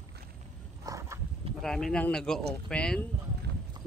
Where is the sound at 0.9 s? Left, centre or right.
Right.